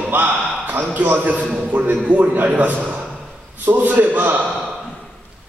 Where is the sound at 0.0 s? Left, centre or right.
Right.